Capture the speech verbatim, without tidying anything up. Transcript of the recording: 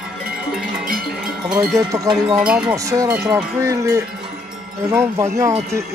Avrei detto che arrivavamo a sera tranquilli e non bagnati.